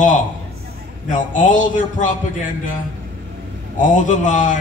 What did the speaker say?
Now, all their propaganda, all the lies.